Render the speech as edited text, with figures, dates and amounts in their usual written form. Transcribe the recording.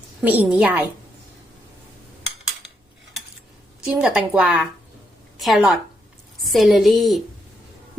ไม่อิงนิยาย จิ้มกับแตงกวา แครอท เซเลอรี่